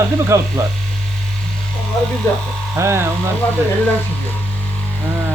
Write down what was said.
Değil mi kalıplar? Onları biz yaptık. He, onlar. Onlar da elden çiziyoruz. He.